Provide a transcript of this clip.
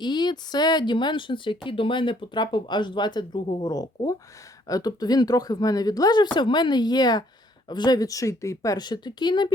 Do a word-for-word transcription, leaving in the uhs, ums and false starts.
І це Dimensions, який до мене потрапив аж двадцять другого року. Тобто він трохи в мене відлежався. В мене є вже відшитий перший такий набір.